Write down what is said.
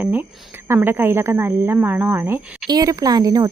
തന്നെ നമ്മുടെ കയ്യിലൊക്കെ നല്ല മണമാണ്. ഈ ഒരു പ്ലാന്റിന്.